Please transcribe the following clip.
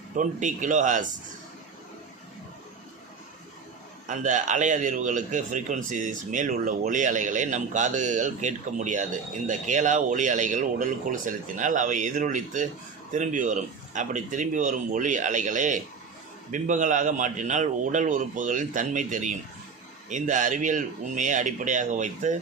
20 kilo hertz அந்த அலை அதிர்வுகளுக்கு frequencies மேல் உள்ள ஒலி அலைகளை நம் காதுகள் கேட்க முடியாது. இந்த கேளா ஒலி அலைகள் உடலுக்குள் செலுத்தினால் அவை எதிரொலித்து திரும்பி வரும். அப்படி திரும்பி வரும் ஒலி அலைகளை பிம்பங்களாக மாற்றினால் உடல் உறுப்புகளின் தன்மை தெரியும். இந்த அறிவியல் உண்மையை அடிப்படையாக வைத்து.